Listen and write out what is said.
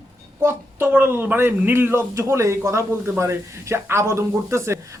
কত বড় মানে নির্লজ্জ হলে এই কথা বলতে পারে, সে আবেদন করতেছে।